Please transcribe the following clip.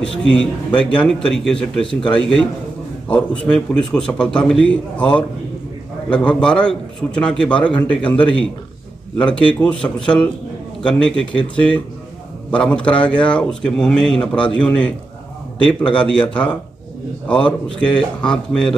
इसकी वैज्ञानिक तरीके से ट्रेसिंग कराई गई और उसमें पुलिस को सफलता मिली और लगभग 12 सूचना के 12 घंटे के अंदर ही लड़के को सकुशल गन्ने के खेत से बरामद कराया गया। उसके मुंह में इन अपराधियों ने टेप लगा दिया था और उसके हाथ में।